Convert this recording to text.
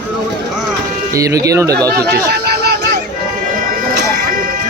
ఈ 20 కేజీలు ఉంటుంది బాక్స్ వచ్చేసి.